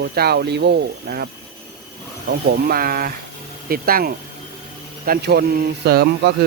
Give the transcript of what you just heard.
เจ้ารีโวนะครับ ของผมมา ติดตั้ง กันชนเสริมก็คือ